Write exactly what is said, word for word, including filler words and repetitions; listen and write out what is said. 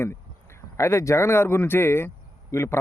అయితే జగన్ గారి గురించి వీళ్ళు.